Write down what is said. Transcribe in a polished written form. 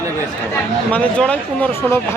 মানে জোড়াই 15-16।